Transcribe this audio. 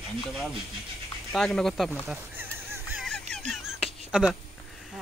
ತಾಗನ ಗೊತ್ತಾಪನತ ಅದ.